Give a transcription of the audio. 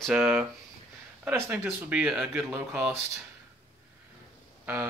I just think this would be a good low-cost